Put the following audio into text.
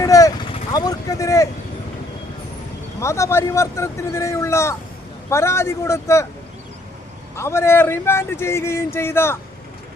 അവർക്കെതിരെ മതപരിവർത്തനത്തിനെതിരെയുള്ള പരാതി കൊടുത്ത് അവരെ റിമാൻഡ് ചെയ്യുകയും ചെയ്ത.